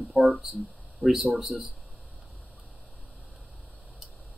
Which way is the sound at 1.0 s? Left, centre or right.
Right.